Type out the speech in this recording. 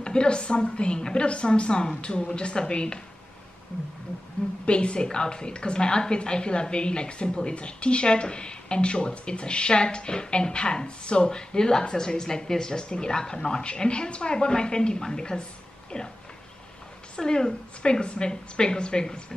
A bit of something, a bit of some to just a very basic outfit, because my outfits I feel are very like simple. It's a t-shirt and shorts, it's a shirt and pants. So little accessories like this just take it up a notch, and hence why I bought my Fendi one, because you know, just a little sprinkle, sprinkle, sprinkle, sprinkle, sprinkle.